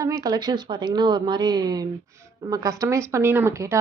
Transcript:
எல்லாமே கலெக்ஷன்ஸ் பார்த்தீங்கன்னா ஒரு மாதிரி நம்ம கஸ்டமைஸ் பண்ணி நம்ம கேட்டால்.